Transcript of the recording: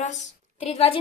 Раз, три, два, один.